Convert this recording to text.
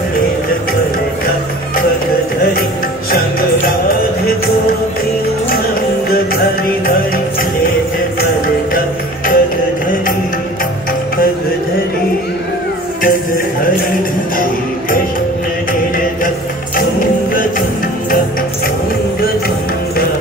पग धरी संग राधे गोपी उमंग भरी भरी लेत पलटा पग धरी पग धरी पग धरी श्री कृष्ण निरत तुंग तुंग तुंग तुंग।